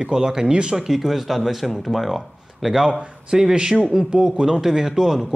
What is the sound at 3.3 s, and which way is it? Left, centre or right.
Speech, centre.